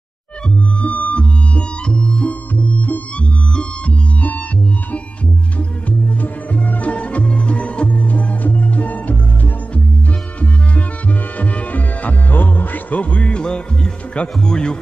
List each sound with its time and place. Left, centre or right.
0.7 s music: left
3.5 s organ: left
5.6 s music: left
14.1 s speech: centre